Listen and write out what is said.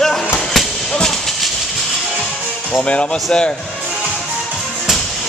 Come on, man, almost there.